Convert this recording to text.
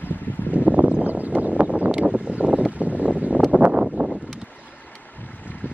(no speech)